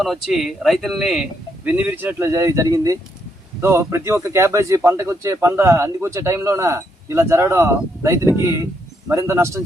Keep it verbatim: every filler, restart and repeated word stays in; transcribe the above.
వచ్చి రైతుల్ని వెన్ను విరిచినట్లు జ- జరిగింది. సో ప్రతి ఒక్క క్యాబేజీ పంటకు వచ్చే పంట అందుకొచ్చే టైంలోన ఇలా జరగడం రైతులకి మరింత నష్టం.